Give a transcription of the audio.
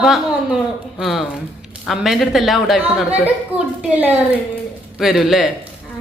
ആ, അമ്മേന്റെ അടുത്ത് എല്ലാ ഉടായ്പ നടക്കും. കുട്ടികളെ വരൂല്ലേ?